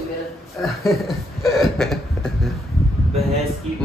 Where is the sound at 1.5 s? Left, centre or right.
Centre.